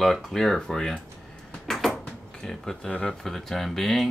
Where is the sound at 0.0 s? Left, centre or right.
Centre.